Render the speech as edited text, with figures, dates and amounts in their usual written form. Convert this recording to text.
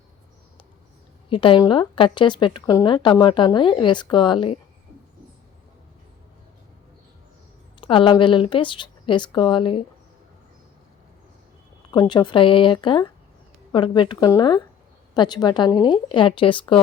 ఈ టైంలో కట్ చేసి పెట్టుకున్న టమాటాని వేసుకోవాలి. అల్లం వెల్లుల్లి పేస్ట్ వేసుకోవాలి. కొంచెం ఫ్రై అయ్యాక ఉడకబెట్టుకున్న పచ్చి బఠానీని యాడ్ చేసుకోవాలి.